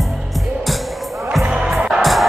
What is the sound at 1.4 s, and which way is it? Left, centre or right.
Music, centre.